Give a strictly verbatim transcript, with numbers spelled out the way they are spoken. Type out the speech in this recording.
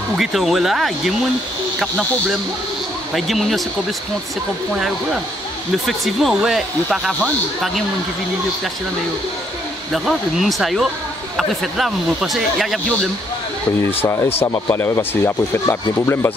Ou gen tan wè la, gen moun kap nan pwoblèm. Paske gen moun yo se kòb eskont, se kòb ponya yo pran. Men efektivman, wè, yo pa ka vann, pa gen moun ki vini yo pou achte nan men yo. Dakò? Moun sa yo, apre fèt la, mwen panse, y ap gen pwoblèm. E sa, e sa m ap pale avè, paske apre fèt la ap gen pwoblèm.